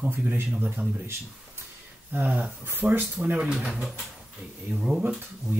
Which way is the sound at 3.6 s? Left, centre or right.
Centre.